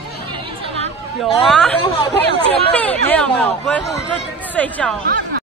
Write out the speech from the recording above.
有啊，没有，没有，不会吐，就睡觉。